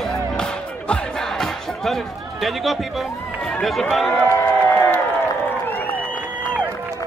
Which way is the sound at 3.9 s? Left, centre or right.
Centre.